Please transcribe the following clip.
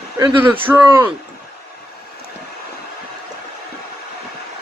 Into the trunk!